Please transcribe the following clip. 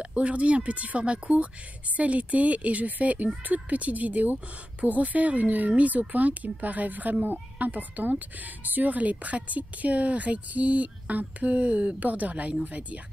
Aujourd'hui, un petit format court, c'est l'été et je fais une toute petite vidéo pour refaire une mise au point qui me paraît vraiment importante sur les pratiques Reiki un peu borderline, on va dire.